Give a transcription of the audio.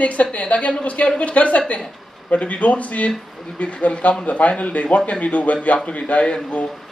देख सकते हैं, ताकि हम लोग उसके बारे में कुछ कर सकते हैं। But if we don't see it, it will come on the final day. What can we do after we die and go?